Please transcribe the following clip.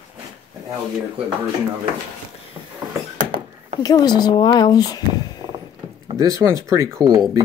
An alligator clip version of it. It gives us a while. This one's pretty cool.